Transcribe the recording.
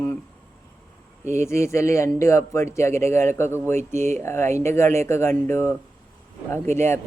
ഈ സീസണിൽ 2 കപ്പ് അടിച്ചു. അഖില കേരളക്കൊക്കെ പോയിട്ട് അതിന്റെ കളിയൊക്കെ കണ്ടു. അഖില.